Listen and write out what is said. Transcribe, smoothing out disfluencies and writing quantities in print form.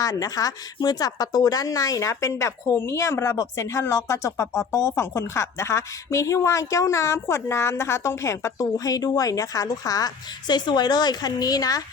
นะคะ มือจับประตูด้านในนะ เป็นแบบโครเมียมระบบเซ็นทรัลล็อกกระจกปรับออโต้ฝั่งคนขับนะคะ มีที่วางแก้วน้ำขวดน้ำนะคะ ตรงแผงประตูให้ด้วยนะคะ ลูกค้าสวยๆเลยคันนี้นะ